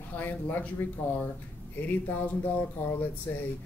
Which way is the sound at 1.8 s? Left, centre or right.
Left.